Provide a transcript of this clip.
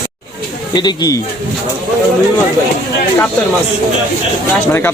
এটা কি? কাপ্তের মাছ। মানে।